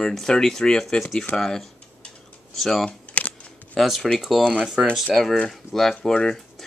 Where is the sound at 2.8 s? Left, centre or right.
Left.